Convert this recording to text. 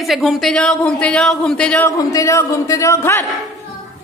ऐसे घूमते जाओ, घूमते जाओ, घूमते जाओ, घूमते जाओ, घूमते जाओ, घर।